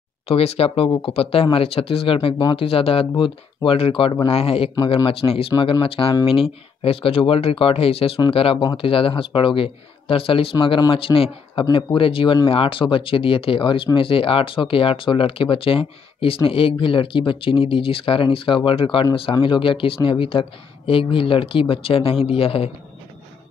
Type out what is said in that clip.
तो गाइस क्या आप लोगों को पता है हमारे छत्तीसगढ़ में एक बहुत ही ज़्यादा अद्भुत वर्ल्ड रिकॉर्ड बनाया है एक मगरमच्छ ने। इस मगरमच्छ का नाम मिनी और इसका जो वर्ल्ड रिकॉर्ड है इसे सुनकर आप बहुत ही ज़्यादा हंस पड़ोगे। दरअसल इस मगरमच्छ ने अपने पूरे जीवन में 800 बच्चे दिए थे और इसमें से 800 के 800 लड़के बच्चे हैं। इसने एक भी लड़की बच्ची नहीं दी, जिस कारण इसका वर्ल्ड रिकॉर्ड में शामिल हो गया कि इसने अभी तक एक भी लड़की बच्चा नहीं दिया है।